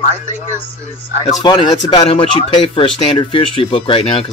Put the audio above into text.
My thing is That's funny. That's about how much you'd pay for a standard Fear Street book right now, because